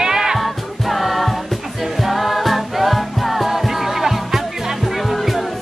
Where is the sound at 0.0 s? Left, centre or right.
Centre.